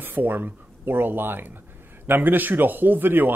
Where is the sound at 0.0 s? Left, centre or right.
Right.